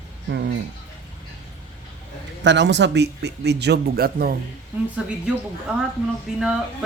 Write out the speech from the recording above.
Tanaw mo sa video bugat no. Sa video bugat mo nang pina.